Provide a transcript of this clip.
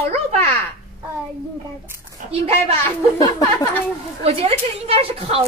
肉吧？应该吧。应该吧。我觉得这个应该是烤。